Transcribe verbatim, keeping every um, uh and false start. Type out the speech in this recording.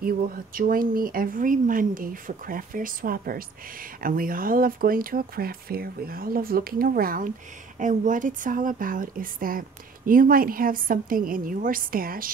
You will join me every Monday for Craft Fair Swappers. And we all love going to a craft fair. We all love looking around. And what it's all about is that you might have something in your stash.